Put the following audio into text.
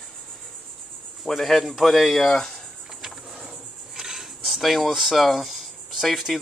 Went ahead and put a stainless safety